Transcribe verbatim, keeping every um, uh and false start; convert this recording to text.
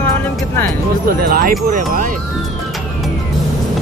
मामले में कितना है? रायपुर है भाई।